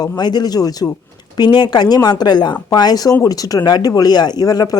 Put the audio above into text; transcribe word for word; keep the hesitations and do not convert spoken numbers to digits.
മൈഥിലി ചോദിച്ചു. പിന്നെ കഞ്ഞി മാത്രമല്ല, പായസവും കുടിച്ചിട്ടുണ്ട്. അടിപൊളിയാ ഇവരുടെ.